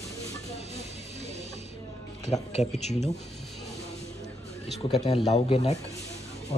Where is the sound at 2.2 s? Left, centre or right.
Left.